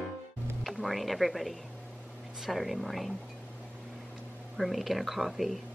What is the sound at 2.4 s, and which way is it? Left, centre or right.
Speech, centre.